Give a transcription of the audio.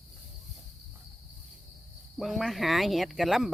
เบิ่งมาหาเห็ดก็ลำ